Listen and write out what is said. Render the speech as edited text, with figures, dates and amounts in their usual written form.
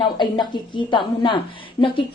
ay nakikita mo na. Nakikita